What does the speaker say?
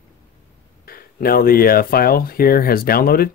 Now the file here has downloaded.